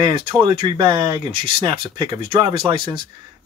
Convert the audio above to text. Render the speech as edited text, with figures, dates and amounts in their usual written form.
Man's toiletry bag, and she snaps a pic of his driver's license.